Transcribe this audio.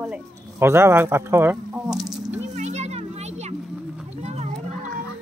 সজা পাথৰ।